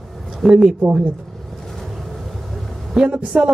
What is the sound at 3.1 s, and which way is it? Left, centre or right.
Speech, right.